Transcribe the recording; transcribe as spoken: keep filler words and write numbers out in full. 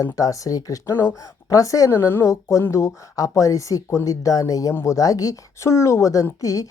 ಶ್ರೀಕೃಷ್ಣನು ಪ್ರಸೇನನನ್ನು ಕೊಂದು ಅಪಹರಿಸಿ ಕೊಂದಿದ್ದಾನೆ ಎಂಬುದಾಗಿ ಸುಳ್ಳು ವದಂತಿ.